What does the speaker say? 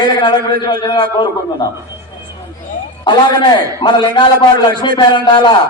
అలంకరించవలసిందిగా కోరుకుంటున్నాం. అలాగనే మన లింగాలపాడు లక్ష్మీ పేరంటాల.